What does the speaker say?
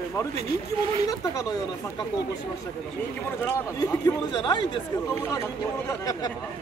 まるで人気者になったかのような錯覚を起こしましたけど。人気者じゃなかった。人気者じゃないんですけど。もともとは人気者ではないんだな。